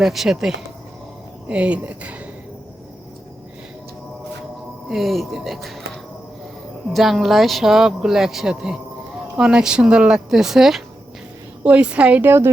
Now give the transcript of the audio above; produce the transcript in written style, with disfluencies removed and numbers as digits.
একসাথে। এই দেখ, এই যে দেখ, জানলায় সবগুলো একসাথে, অনেক সুন্দর লাগতেছে। ওই সাইডেও।